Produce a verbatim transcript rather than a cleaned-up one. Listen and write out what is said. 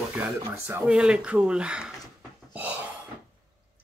Look at it myself. Really cool.